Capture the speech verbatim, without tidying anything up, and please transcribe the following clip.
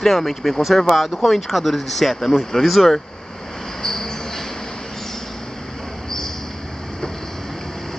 Extremamente bem conservado, com indicadores de seta no retrovisor.